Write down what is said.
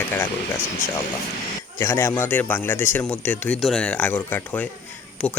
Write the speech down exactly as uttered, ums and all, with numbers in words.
টাকার আগর গাছ ইনশাআল্লাহ। যেখানে আমাদের বাংলাদেশের মধ্যে দুই ধরনের আগর কাঠ হয়, পোকা।